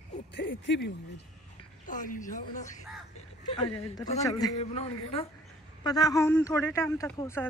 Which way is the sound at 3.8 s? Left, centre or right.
Centre.